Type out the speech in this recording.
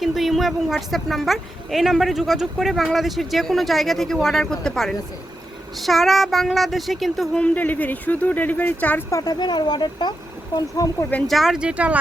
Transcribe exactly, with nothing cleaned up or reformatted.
কিন্তু ইমো এবং WhatsApp number, এই নাম্বারে যোগাযোগ করে বাংলাদেশের যে কোনো জায়গা থেকে অর্ডার করতে পারেন। সারা বাংলাদেশে কিন্তু হোম ডেলিভারি, শুধু ডেলিভারি চার্জ পাঠাবেন আর অর্ডারটা কনফার্ম করবেন, যার যেটা।